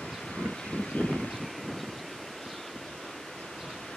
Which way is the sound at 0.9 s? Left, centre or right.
Left.